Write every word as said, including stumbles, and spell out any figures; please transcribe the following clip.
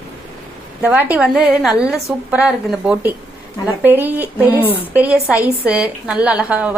இந்த வாட்டி வந்து நல்ல சூப்பரா இருக்கு இந்த போட்டி. நல்லா பெரிய பெரிய பெரிய சைஸ், நல்ல அழகா.